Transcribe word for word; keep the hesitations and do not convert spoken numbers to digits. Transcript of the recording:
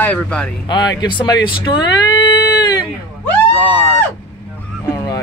Hi, everybody. All right, give somebody a scream. Rawr. All right.